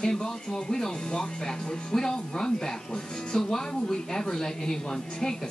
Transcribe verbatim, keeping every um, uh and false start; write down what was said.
In Baltimore, we don't walk backwards, we don't run backwards. So why would we ever let anyone take us?